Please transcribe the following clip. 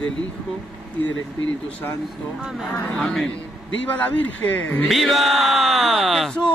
Del Hijo y del Espíritu Santo. Amén. Amén. ¡Viva la Virgen! ¡Viva! ¡Jesús!